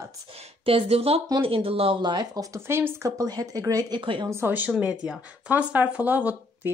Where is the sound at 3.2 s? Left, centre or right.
Right.